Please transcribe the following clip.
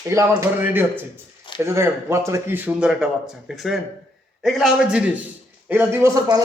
এগুলো আমার ঘরে রেডি হচ্ছে। এই যে দেখেন বাচ্চাটা কি সুন্দর একটা বাচ্চা, দেখছেন? এগুলা আমার জিনিস, এগুলা 2 বছর পালা।